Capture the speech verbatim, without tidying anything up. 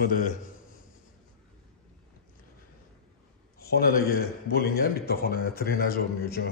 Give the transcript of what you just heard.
Xonalarga bo'lingan, bitta xona trenajyorniy uchun.